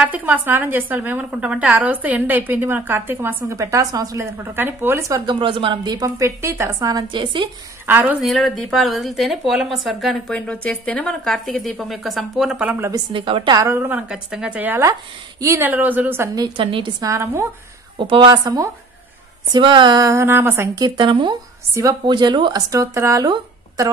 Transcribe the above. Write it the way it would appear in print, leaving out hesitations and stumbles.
కార్తీక మాసం స్నానం చేసిన వాళ్ళు ఏమనుకుంటామంటే ఆ రోజుతో ఎండ్ అయిపోయింది, మనం కార్తీక మాసం ఇంకా పెట్టాల్సిన అవసరం లేదనుకుంటారు. కానీ పోలీస్ వర్గం రోజు మనం దీపం పెట్టి తలస్నానం చేసి ఆ రోజు నీళ్ళలో దీపాలు వదిలితేనే పోలమ్మ స్వర్గానికి పోయిన రోజు చేస్తేనే మనం కార్తీక దీపం యొక్క సంపూర్ణ ఫలం లభిస్తుంది. కాబట్టి ఆ రోజు కూడా మనం ఖచ్చితంగా చేయాలా. ఈ నెల రోజులు చన్నీటి స్నానము, ఉపవాసము, శివనామ సంకీర్తనము, శివ పూజలు, అష్టోత్తరాలు.